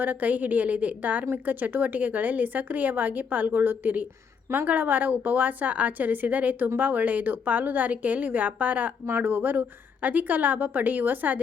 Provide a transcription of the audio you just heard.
ಕೈ ಹಿಡಿಯಲಿದೆ. ಧಾರ್ಮಿಕ ಚಟುವಟಿಕೆಗಳಲ್ಲಿ ಸಕ್ರಿಯವಾಗಿ ಪಾಲ್ಗೊಳ್ಳುತ್ತೀರಿ. ಮಂಗಳವಾರ ಉಪವಾಸ ಆಚರಿಸಿದರೆ ತುಂಬಾ ಒಳ್ಳೆಯದು. ಪಾಲುದಾರಿಕೆಯಲ್ಲಿ ವ್ಯಾಪಾರ ಮಾಡುವವರು ಅಧಿಕ ಲಾಭ ಪಡೆಯುವ ಸಾಧ್ಯತೆ.